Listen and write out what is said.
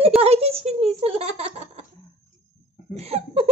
Lagi sini sala.